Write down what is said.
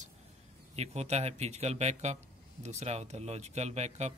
एक होता है फिजिकल बैकअप, दूसरा होता है लॉजिकल बैकअप।